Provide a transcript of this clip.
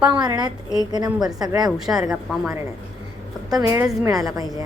गप्पा मारण्यात एक नंबर, सगळ्या हुशार गप्पा मारण्यात, फक्त वेळच मिळाला पाहिजे.